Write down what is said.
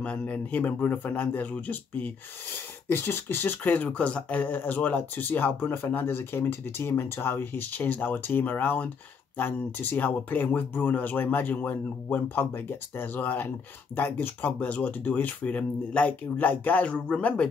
And him and Bruno Fernandes will just be, it's just crazy because as well, like, to see how Bruno Fernandes came into the team and to how he's changed our team around, and to see how we're playing with Bruno as well. Imagine when Pogba gets there as well, and that gives Pogba as well to do his freedom. Like guys, remember